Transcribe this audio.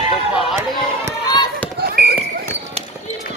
Pokale.